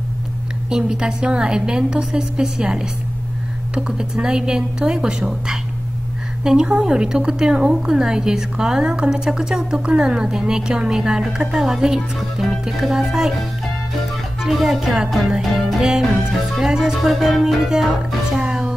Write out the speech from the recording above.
Invitación a eventos especiales。特別なイベントへご招待。で、日本より特典多くないですか？なんかめちゃくちゃお得なのでね、興味がある方はぜひ作ってみてください。それでは今日はこの辺で。Muchas gracias por ver mi video. Chao.